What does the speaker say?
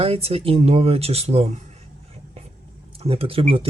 І нове число. Не потрібно.